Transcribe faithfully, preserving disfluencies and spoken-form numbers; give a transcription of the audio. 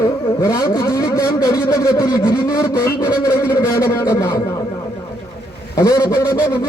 ഒരാൾക്ക് ജീവിക്കാൻ കഴിയുന്ന വിധത്തിൽ ഇരുന്നൂറ് തൊഴിൽ ദിനങ്ങളെങ്കിലും വേണം എന്നാണ്. അതോടൊപ്പം തന്നെ.